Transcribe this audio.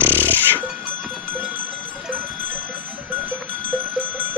(no speech)